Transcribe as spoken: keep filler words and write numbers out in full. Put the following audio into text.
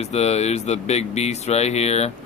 Here's the, here's the big beast right here.